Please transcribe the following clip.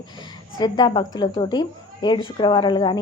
శ్రద్ధా భక్తులతోటి 7 శుక్రవారాలు కానీ.